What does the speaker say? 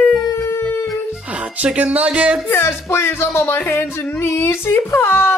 Chicken nuggets? Yes, please. I'm on my hands and knees. Pop.